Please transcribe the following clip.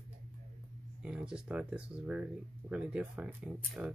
And I just thought this was really, really different and